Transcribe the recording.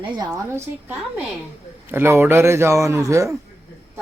જવાનું છે કામે. એટલે ઓર્ડરે જવાનું છે.